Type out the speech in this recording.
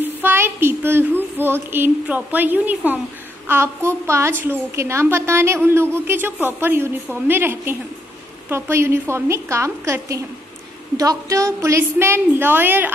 Five people who work in proper uniform. आपको 5 लोगों के नाम बताने, उन लोगों के जो प्रॉपर यूनिफॉर्म में रहते हैं, प्रॉपर यूनिफॉर्म में काम करते हैं। Doctor, policeman, lawyer,